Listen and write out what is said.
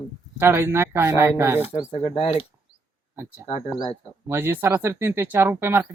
काढायचं नाही, काय नाही, काय नाही. सर, सगळं डायरेक्ट काटून जायचं. म्हणजे सरासरी 3 ते 4 रुपये मार्केट.